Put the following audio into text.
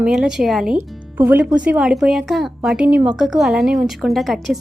సమయంలో చేయాలి. పువ్వులు పూసి వాడిపోయాక వాటిని మొక్కకు అలానే ఉంచకుండా కట్ చేసి.